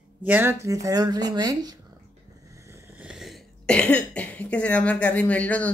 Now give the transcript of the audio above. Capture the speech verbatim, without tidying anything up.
Y ahora utilizaré un rímel que es de la marca Rimmel London.